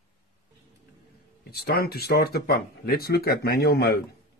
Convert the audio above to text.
It's time to start the pump. Let's look at manual mode.